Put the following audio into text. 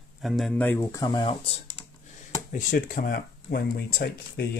And then they will come out, they should come out when we take the